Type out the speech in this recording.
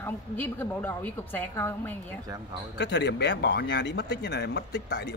Không, với cái bộ đồ với cục sẹt thôi, không mang gì hết. Cái thời điểm bé bỏ nhà đi mất tích như này, mất tích tại địa.